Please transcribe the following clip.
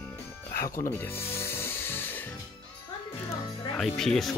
箱のみです。はい、PS4。